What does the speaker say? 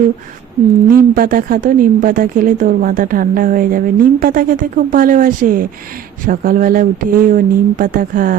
নিম পাতা খাতো, নিম পাতা খেলে তোর মাথা ঠান্ডা হয়ে যাবে। নিম পাতা খেতে খুব ভালোবাসে, সকালবেলা উঠেই ও নিম পাতা খায়।